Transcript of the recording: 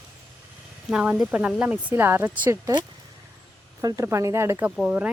நான் வந்து இப்போ நல்லா மிக்சியில் அரைச்சிட்டு ஃபில்ட்ரு பண்ணி தான் எடுக்க போகிறேன்.